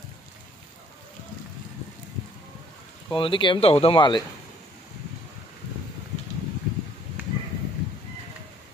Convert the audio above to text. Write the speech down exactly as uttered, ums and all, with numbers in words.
ꯁꯣꯝꯗꯗꯤ ꯀꯩꯝ ꯇꯧꯍꯧꯗ ꯃꯥꯜꯂꯤ꯫